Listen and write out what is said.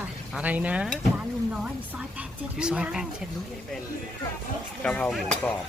อะไรนะ ร้านลุงน้อยซอย87 อยู่ซอย87รู้เป็น กะเพราหมูกรอบ